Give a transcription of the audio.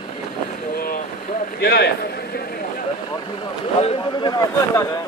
Ia.